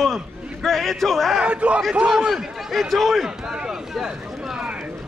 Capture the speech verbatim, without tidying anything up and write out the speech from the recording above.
Him. Great, into him, into him, into him, into him.